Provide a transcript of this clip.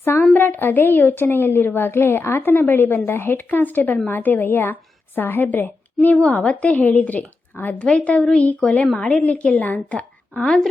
ಸಾಮ್ರಾಟ್ ಅದೇ ಯೋಚನೆಯಲ್ಲಿರುವಾಗಲೇ ಆತನ ಬಳಿ ಬಂದ ಹೆಡ್ ಕಾನ್ಸ್ಟೇಬಲ್ ಮಾದೇವಯ್ಯ, ಸಾಹೇಬ್ರೆ, ನೀವು ಅವತ್ತೇ ಹೇಳಿದ್ರಿ ಅದ್ವೈತ್ ಅವರು ಈ ಕೊಲೆ ಮಾಡಿರ್ಲಿಕ್ಕಿಲ್ಲ ಅಂತ. ಆದರೂ.